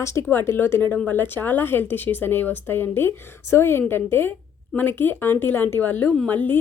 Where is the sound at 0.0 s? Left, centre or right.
Left.